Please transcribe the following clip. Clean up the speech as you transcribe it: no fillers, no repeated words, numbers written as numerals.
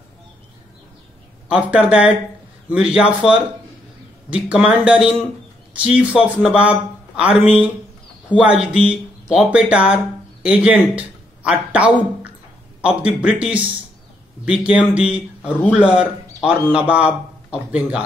After that, Mir Jafar, the commander-in-chief of Nawab army, who was the puppeteer agent, a tout of the British, became the ruler or Nawab of Bengal.